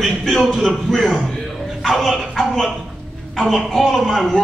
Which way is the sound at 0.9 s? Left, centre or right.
Centre.